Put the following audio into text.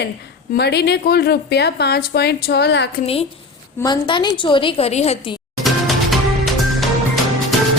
મળીને કુલ રૂપિયા 5.6 લાખની મનતાની ચોરી કરી હતી.